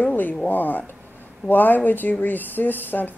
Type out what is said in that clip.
Truly want, why would you resist something?